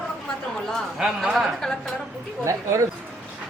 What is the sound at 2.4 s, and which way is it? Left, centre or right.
Speech, right.